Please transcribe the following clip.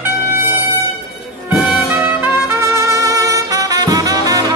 (no speech)